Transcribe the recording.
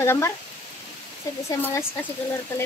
Gambar. Saya malas kasih keluar telefon.